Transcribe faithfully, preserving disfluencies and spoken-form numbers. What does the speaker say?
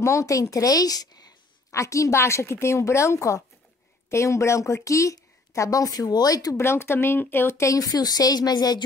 Bom? Tem três. Aqui embaixo aqui tem um branco, ó. Tem um branco aqui, tá bom? Fio oito, branco também eu tenho fio seis, mas é de